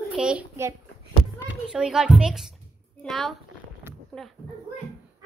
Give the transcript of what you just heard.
Okay, get. So we got fixed now. No.